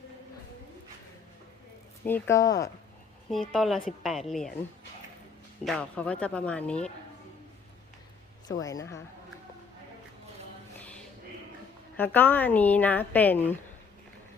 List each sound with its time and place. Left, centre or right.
2.0 s a woman's voice: centre
3.5 s speech: centre
5.6 s speech: centre
8.6 s a woman's voice: centre
10.8 s a sound: centre
11.9 s a woman's voice: centre